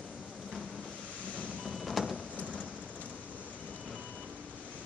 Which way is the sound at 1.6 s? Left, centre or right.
Centre.